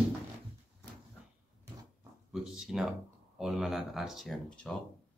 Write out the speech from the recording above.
Bu kichkina olmalarni archgan pichoq.